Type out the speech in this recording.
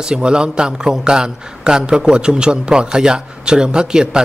สิ่งแวดล้อมตามโครงการการประกวดชุมชนปลอดขยะเฉลิมพระเกียรติ